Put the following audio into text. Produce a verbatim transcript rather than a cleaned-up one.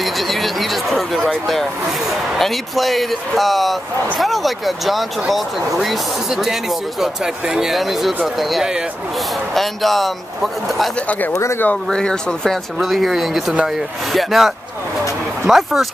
You just, you just, he just proved it right there. And he played uh, kind of like a John Travolta Grease. This is a Danny Zuko type thing, yeah. Danny Zuko thing, yeah. Yeah, yeah. And um, we're, I think okay, we're gonna go over right here so the fans can really hear you and get to know you. Yeah. Now, my first